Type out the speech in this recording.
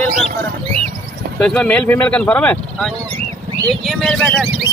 तो इसमें male female confirm है? हाँ जी, एक ये मेल बैठा है।